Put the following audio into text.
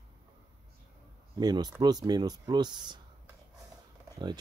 Minus, plus, minus, plus. Aici.